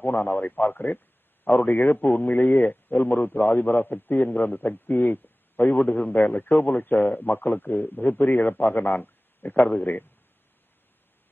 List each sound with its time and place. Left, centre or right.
0.0 s a man's voice: left